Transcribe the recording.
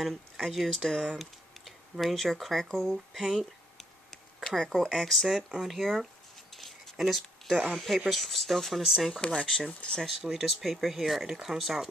And I used the Ranger Crackle paint, Crackle accent on here. And it's the paper's still from the same collection. It's actually this paper here, and it comes out.